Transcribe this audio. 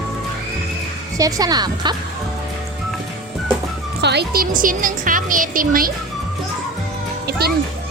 เชฟฉลามครับ ขอไอติมชิ้นหนึ่งครับ มีไอติมไหม ไอติม